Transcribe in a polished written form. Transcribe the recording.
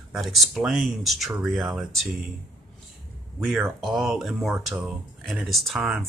That explains true reality. We are all immortal, and it is time.